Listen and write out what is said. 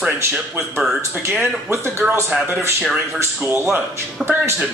Friendship with birds began with the girl's habit of sharing her school lunch. Her parents didn't.